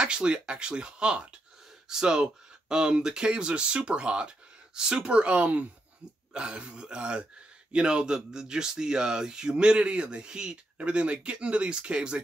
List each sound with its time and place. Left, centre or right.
0.0 s speech: centre